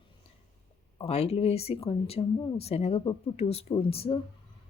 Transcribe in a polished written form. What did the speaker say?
Oil వేసి కొంచెము శనగపప్పు 2 స్పూన్స్.